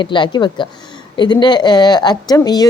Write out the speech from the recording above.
ലാക്കി വെക്കുക. ഇതിന്റെ അറ്റം ഈ